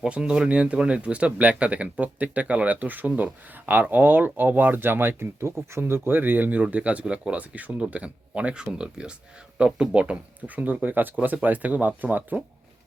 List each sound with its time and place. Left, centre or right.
0.0 s speech: centre
10.4 s speech: right